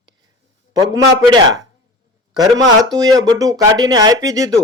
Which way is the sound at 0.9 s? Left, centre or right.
Centre.